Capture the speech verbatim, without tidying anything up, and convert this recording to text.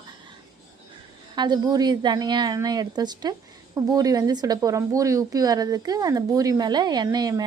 அது பூரி தனியாக எண்ணெய் எடுத்து வச்சுட்டு பூரி வந்து சுட போகிறோம். பூரி உப்பி வர்றதுக்கு அந்த பூரி மேலே எண்ணெயை.